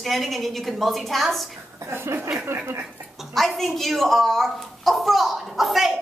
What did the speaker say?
And yet you can multitask? I think you are a fraud, a fake.